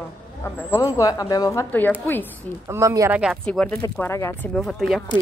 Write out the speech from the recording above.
Vabbè, comunque abbiamo fatto gli acquisti. Mamma mia ragazzi, guardate qua ragazzi, abbiamo fatto gli acquisti.